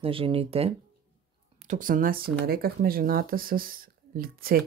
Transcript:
На жените. Тук за нас си нарекахме жената с лице.